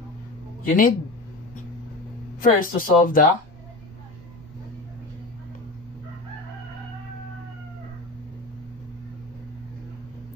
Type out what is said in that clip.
You need first to solve the